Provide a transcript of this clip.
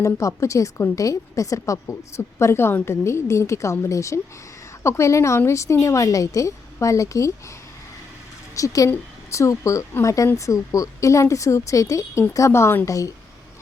మనం పప్పు చేసుకుంటే పెసరపప్పు సూపర్గా ఉంటుంది దీనికి కాంబినేషన్. ఒకవేళ నాన్ వెజ్ తినే వాళ్ళైతే వాళ్ళకి chicken soup, mutton soup ఇలాంటి సూప్స్ అయితే ఇంకా బాగుంటాయి.